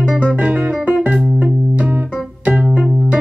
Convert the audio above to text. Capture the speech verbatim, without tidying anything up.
(no speech)